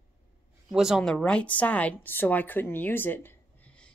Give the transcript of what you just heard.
was on the right side, so I couldn't use it.